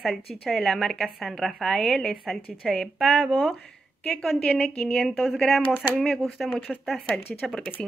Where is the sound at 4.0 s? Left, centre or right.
Left.